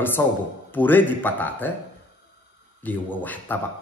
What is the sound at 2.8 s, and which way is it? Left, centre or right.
Speech, centre.